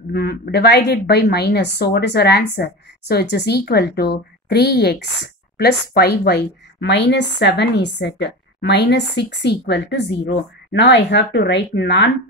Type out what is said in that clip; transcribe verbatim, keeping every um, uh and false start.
Divided by minus. So what is our answer? So it is equal to three x plus five y minus seven z minus six equal to zero. Now I have to write non.